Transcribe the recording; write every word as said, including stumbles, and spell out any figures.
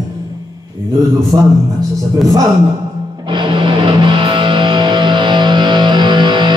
Une ode aux femmes, ça s'appelle Femme.